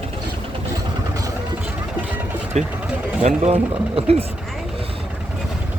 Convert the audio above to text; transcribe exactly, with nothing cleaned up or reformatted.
ഞണ്ട് വാങ്ങണ്ട.